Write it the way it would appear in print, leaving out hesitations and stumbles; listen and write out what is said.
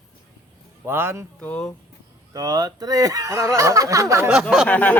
One, two, Two, three.